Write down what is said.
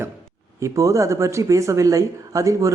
இப்போது அது பற்றி பேசவில்லை. அதில் ஒரு